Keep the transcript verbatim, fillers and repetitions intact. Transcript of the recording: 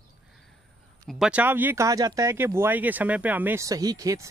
बचाव ये कहा जाता है कि बुआई के समय पे हमें सही खेत।